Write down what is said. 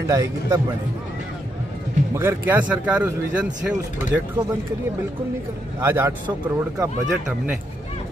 आएगी तब बनेगी। मगर क्या सरकार उस विजन से उस प्रोजेक्ट को बंद करिए? बिल्कुल नहीं करेगी। आज 800 करोड़ का बजट हमने।